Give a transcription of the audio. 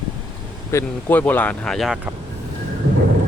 เป็นกล้วยโบราณหายากครับ